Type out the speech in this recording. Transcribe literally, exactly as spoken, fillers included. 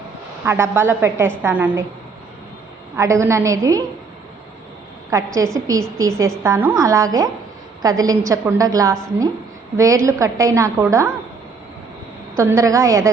ఆ డబ్బాలో పెట్టేస్తానండి. అడుగుననేది కట్ చేసి పీస్ తీసేస్తాను. అలాగే కదిలించకుండా గ్లాస్ని, వేర్లు కట్ అయినా కూడా తొందరగా ఎదగ.